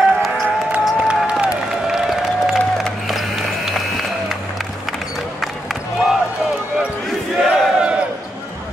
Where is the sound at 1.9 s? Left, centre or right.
Centre.